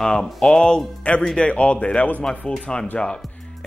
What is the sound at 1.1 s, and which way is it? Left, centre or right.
Speech, left.